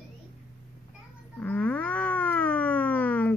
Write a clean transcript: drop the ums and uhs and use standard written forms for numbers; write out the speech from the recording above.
Mmm.